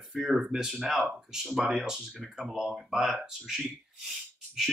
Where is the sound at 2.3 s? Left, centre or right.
Centre.